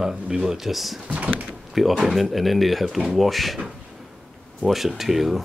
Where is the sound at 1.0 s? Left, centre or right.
Right.